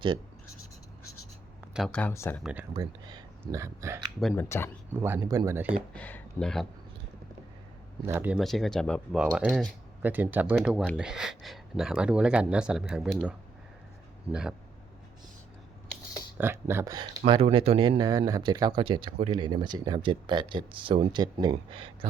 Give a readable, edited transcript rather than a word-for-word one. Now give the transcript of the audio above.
7 9 9สำหรับในทางเบิ้ล นะครับอ่ะเบิ้ลวันจันทร์เมื่อวานนี้เบิ้ลวันอาทิตย์นะครับ เดี๋ยวมาเช็คก็จะมาบอกว่าเออก็เทียนจับเบิ้ลทุกวันเลย นะครับมาดูแล้วกันนะสำหรับทางเบิ้ลเนาะ นะครับ อ่ะนะครับมาดูในตัวนี้นะนะครับ7997จับคู่ได้เลยในมาชิกนะครับ78 70 71